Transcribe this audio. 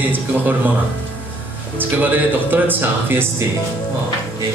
Jikgipako rimanga. Jikgipade doctorate-sa, PhD.